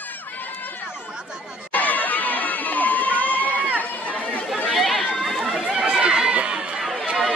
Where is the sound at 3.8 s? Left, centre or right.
Left.